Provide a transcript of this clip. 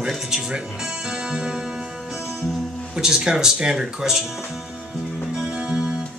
Rick, that you've written? Which is kind of a standard question.